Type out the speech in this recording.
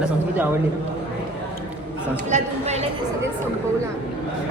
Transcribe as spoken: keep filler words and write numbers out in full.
संस्कृती आवडली का? संस्कृती. तुला पहिले ते सगळे संपवलं.